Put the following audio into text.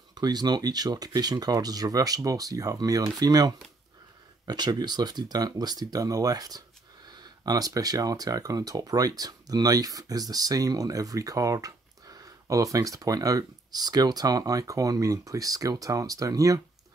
Please note each occupation card is reversible, so you have male and female. Attributes listed down the left, and a speciality icon on the top right. The knife is the same on every card. Other things to point out: skill talent icon, meaning place skill talents down here.